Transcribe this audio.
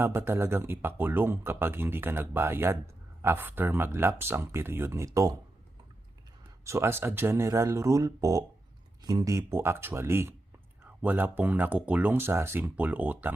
Ba talagang ipakulong kapag hindi ka nagbayad after maglapse ang period nito? So as a general rule po, hindi po actually. Wala pong nakukulong sa simple utang.